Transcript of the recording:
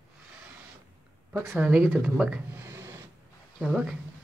Bak sana ne getirdim bak. Gel bak.